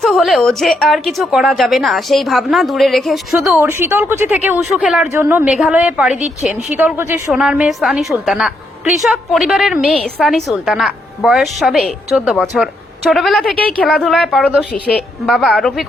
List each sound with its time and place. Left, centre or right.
0.0 s a woman's voice: centre